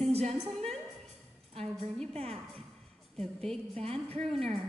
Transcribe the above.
And gentlemen, I bring you back the big band crooner.